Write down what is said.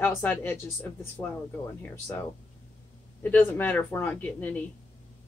Outside edges of this flower going here. So it doesn't matter if we're not getting any.